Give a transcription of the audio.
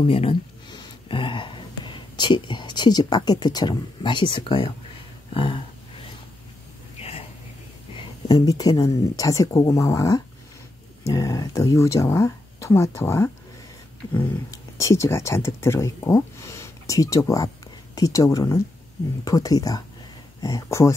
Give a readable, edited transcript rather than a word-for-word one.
구우면은 치즈 바게트처럼 맛있을 거예요. 밑에는 자색 고구마와 또 유자와 토마토와 치즈가 잔뜩 들어있고 뒤쪽으로는 버터에다 구워서.